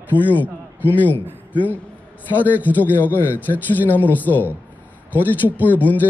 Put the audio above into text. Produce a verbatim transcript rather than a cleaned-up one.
교육, 금융 등 사 대 구조개혁을 재추진함으로써 거짓 촛불 문제.